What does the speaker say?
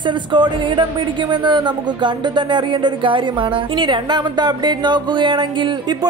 സ്ക്വാഡിൽ ഇടം പിടിക്കുമെന്നത് നമുക്ക് കണ്ടു തന്നെ അറിയേണ്ട ഒരു കാര്യമാണ്. ഇനി രണ്ടാമത്തെ അപ്ഡേറ്റ് നോക്കുകയാണെങ്കിൽ ഇപ്പോൾ